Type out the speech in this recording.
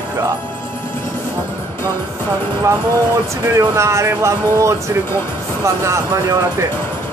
か。3番さんはもう落ちるよな。あれはもう落ちる。こすまんな、間に合わなくて。